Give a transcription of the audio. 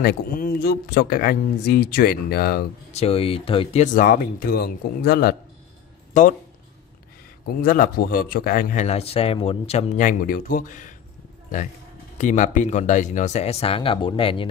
Này cũng giúp cho các anh di chuyển trời thời tiết gió bình thường cũng rất là tốt, cũng rất là phù hợp cho các anh hay lái xe muốn châm nhanh một điếu thuốc. Đây, khi mà pin còn đầy thì nó sẽ sáng cả bốn đèn như.